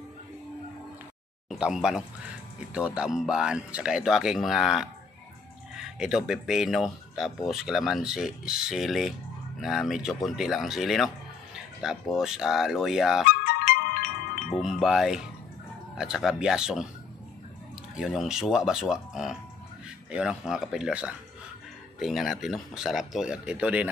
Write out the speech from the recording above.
Tamban, no? Ito tamban. Tsaka ito aking mga, ito pepino, tapos kalamansi, sili na medyo konti lang ang sili, no? Tapos luya, bombay, at saka biyasong. Yun yung suwa ba, suwa. Oh. Ayun, no, mga kapidlers, ah. Tingnan natin, no? Masarap to. At ito din.